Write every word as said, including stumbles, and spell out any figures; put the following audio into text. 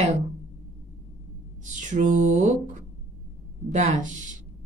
L stroke dash.